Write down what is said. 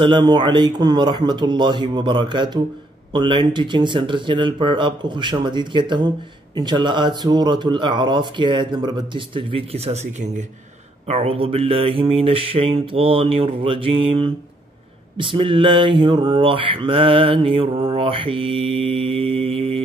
अस्सलामु अलैकुम वरहमतुल्लाहि वबरकातुहू। Online teaching centre channel पर आपको खुशामदीद कहता हूँ। इंशाअल्लाह आज सूरतुल अअराफ़ की आयत नंबर 32 तजवीद के साथ सीखेंगे। अऊज़ु बिल्लाहि मिनश शैतानिर रजीम। बिस्मिल्लाहिर रहमानिर रहीम।